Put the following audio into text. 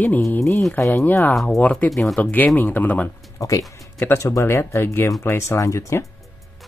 Ini kayaknya worth it nih untuk gaming, teman-teman. Oke, kita coba lihat gameplay selanjutnya.